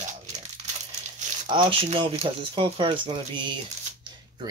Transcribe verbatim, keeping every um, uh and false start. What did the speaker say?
Out here. I should know because this code card is gonna be.